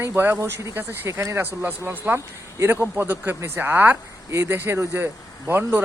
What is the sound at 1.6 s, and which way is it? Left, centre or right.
Speech, right.